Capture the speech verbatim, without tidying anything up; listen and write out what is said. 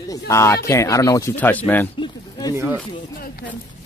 Ah, I can't. I don't know what you touched, man.